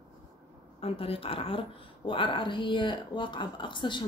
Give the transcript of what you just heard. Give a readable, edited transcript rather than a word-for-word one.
عن طريق عرعر، وعرعر هي واقعة بأقصى.